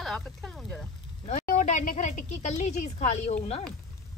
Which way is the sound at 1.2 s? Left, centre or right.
Left.